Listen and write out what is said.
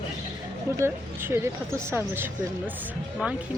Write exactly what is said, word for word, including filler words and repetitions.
Burada şöyle patos sarmaşıklarımız, monkey.